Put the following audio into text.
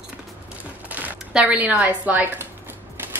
They're really nice, like.